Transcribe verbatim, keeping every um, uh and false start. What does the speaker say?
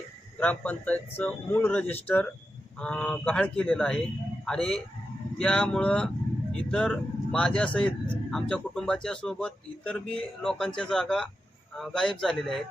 ग्रामपंचायतचं मूळ रजिस्टर अ, गहाळ केलेलं आहे आणि त्यामुळं इतर माझ्यासहित आमच्या कुटुंबाच्या सोबत इतर बी लोकांच्या जागा अ, गायब झालेल्या आहेत.